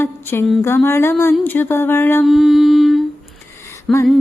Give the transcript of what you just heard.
Sengamala Manju பவழம்.